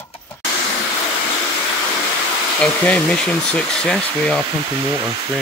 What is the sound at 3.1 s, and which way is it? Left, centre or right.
Speech, centre.